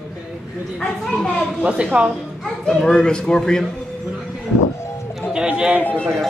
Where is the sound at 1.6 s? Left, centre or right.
Right.